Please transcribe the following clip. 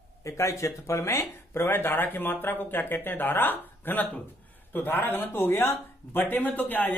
इकाई क्षेत्रफल में प्रवाहित धारा की मात्रा को क्या कहते हैं? धारा घनत्व। तो धारा घनत्व हो गया, बटे में तो क्या आ